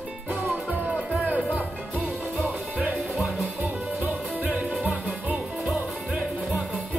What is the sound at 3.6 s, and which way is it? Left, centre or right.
Music, right.